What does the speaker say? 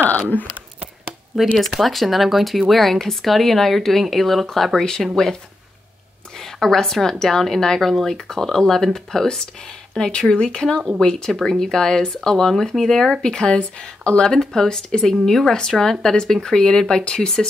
Lydia's collection that I'm going to be wearing because Scotty and I are doing a little collaboration with a restaurant down in Niagara-on-the-Lake called 11th Post. And I truly cannot wait to bring you guys along with me there because 11th Post is a new restaurant that has been created by two sisters.